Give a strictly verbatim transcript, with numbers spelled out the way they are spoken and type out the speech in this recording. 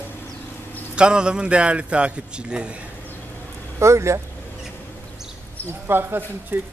Kanalımın değerli takipçileri. Öyle. İlk bankasını çek.